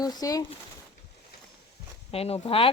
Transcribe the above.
છે એનો ભાગ.